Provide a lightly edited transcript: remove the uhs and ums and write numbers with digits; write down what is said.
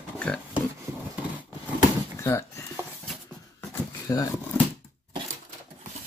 Cut. Cut. Cut.